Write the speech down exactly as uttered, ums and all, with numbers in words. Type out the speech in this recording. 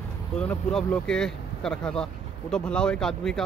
तो उन्होंने पूरा ब्लॉक कर रखा था। वो तो भला हो एक आदमी का।